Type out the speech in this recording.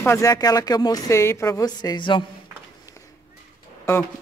Fazer aquela que eu mostrei pra vocês, ó. Ó.